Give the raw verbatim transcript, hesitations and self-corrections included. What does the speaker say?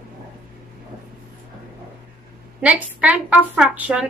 Next kind of fraction.